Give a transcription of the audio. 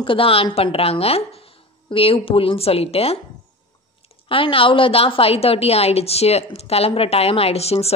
தான் ஆன் பண்ணுறாங்க, வேவ் பூல்னு சொல்லிட்டு. அண்ட் அவ்வளோதான், 5:30 ஆயிடுச்சு, கிளம்புற டைம் ஆயிடுச்சுன்னு.